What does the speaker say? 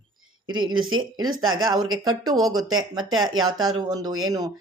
ಇಳಿಸಿದಾಗ ಅವ್ರಿಗೆ ಕಟ್ಟು ಹೋಗುತ್ತೆ. ಮತ್ತು ಯಾವ್ದಾದ್ರು ಒಂದು ಏನು.